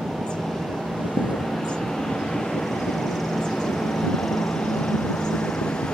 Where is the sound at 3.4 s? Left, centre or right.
Left.